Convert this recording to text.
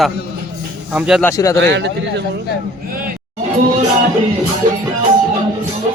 आमच्यात लाशीर यात्रा आहे.